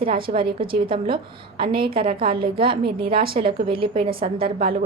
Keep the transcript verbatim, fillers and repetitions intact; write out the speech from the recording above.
రాశి వారి యొక్క జీవితంలో అనేక రకాలుగా మీ నిరాశలకు వెళ్ళిపోయిన సందర్భాలు.